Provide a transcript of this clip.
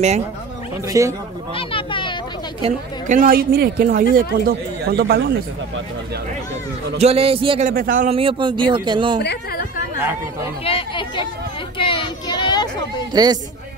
Bien. Sí. Mire, que nos ayude con dos balones. Yo le decía que le prestaba lo mío, pues dijo que no. Es que él quiere eso. Tres.